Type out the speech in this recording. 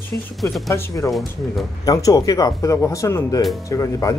79에서 80이라고 하십니다. 양쪽 어깨가 아프다고 하셨는데 제가 이제